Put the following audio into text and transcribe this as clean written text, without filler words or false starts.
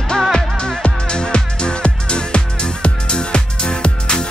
(no speech)